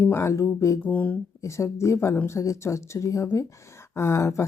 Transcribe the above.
আলু, বেগুন এসব দিয়ে পালং শাকের চচ্চড়ি হবে। আর।